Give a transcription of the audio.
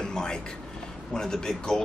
Mic, one of the big golden.